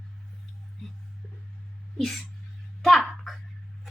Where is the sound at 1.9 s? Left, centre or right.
Centre.